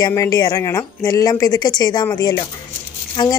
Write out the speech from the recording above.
ചെയ്യാൻ വേണ്ടി ഇറങ്ങണം. എല്ലാം പതുക്കെ ചെയ്താൽ മതിയല്ലോ. അങ്ങനെ.